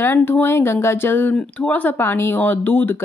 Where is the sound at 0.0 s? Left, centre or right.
Left.